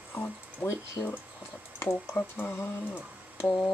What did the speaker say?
I want to wait here with all the bullcrap in my hand, ball.